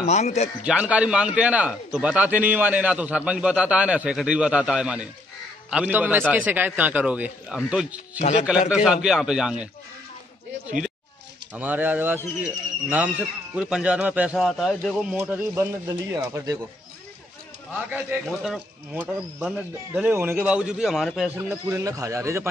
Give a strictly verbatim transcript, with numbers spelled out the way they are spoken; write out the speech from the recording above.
मांगते जानकारी मांगते हैं ना तो बताते नहीं माने, ना तो सरपंच बताता है ना सेक्रेटरी बताता है माने। अब तुम इसकी शिकायत कहाँ करोगे? हम तो सीधे कलेक्टर साहब के यहाँ पे जाएंगे सीधे। हमारे आदिवासी के नाम से पूरे पंचायत में पैसा आता है। देखो मोटर भी बंद डली है यहाँ पर, देखो मोटर मोटर बंद डले होने के बावजूद भी हमारे पैसे ने पूरे न खा जा रहे।